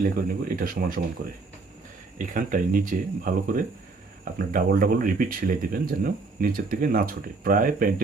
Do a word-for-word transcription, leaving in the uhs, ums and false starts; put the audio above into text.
সেলাই করে নেব এটা সমান সমান করে। এখানটায় নিচে ভালো করে আপনার double double repeat সেলাই দেবেন যেন নিচের থেকে না ছোটে। প্রায় প্যান্টের।